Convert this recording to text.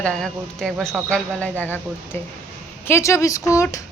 দেখা করতে, একবার সকালবেলায় দেখা করতে। খেয়েছো বিস্কুট?